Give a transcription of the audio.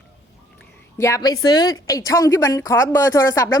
อย่าไปซื้อไอ้ช่องที่มันขอเบอร์โทรศัพท์แล้ว